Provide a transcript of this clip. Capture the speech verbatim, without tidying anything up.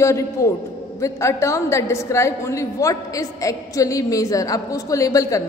Your report with a term that describe only what is actually measure. आपको उसको label करना।